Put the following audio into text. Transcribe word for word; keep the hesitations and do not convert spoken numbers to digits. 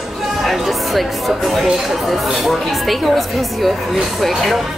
I'm just like super full because this steak always fills you up real quick.